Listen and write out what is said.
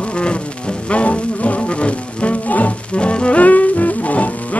(no speech)